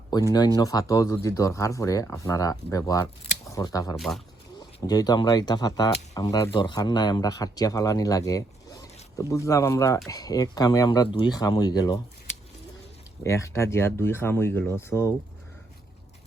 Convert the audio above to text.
অন্য অন্য ফাতাও যদি দরকার পড়ে আপনারা ব্যবহার করতে পারবা। যেহেতু আমরা এটা ফাতা আমরা দরকার নাই, আমরা খাটিয়া ফালানি লাগে, তো বুঝলাম আমরা এক কামে আমরা দুই খাম হয়ে গেল, একটা দিয়া দুই খাম হয়ে গেল। সো।